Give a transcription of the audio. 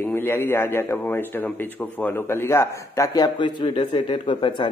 मिल जाएगी, जहाँ जाकर आप हमारे इंस्टाग्राम पेज को फॉलो कर लीजिएगा ताकि आपको इस वीडियो से रिलेटेड कोई परेशानी।